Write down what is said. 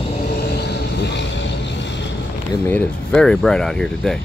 Give me, it is very bright out here today.